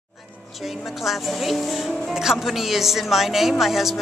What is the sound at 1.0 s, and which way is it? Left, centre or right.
Speech, centre.